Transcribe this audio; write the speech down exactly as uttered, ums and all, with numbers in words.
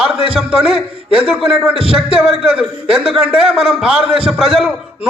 భారతదేశంతో ఎదుర్కొనేటువంటి శక్తి ఎవరికి లేదు. ఎందుకంటే మనం భారతదేశ ప్రజలు.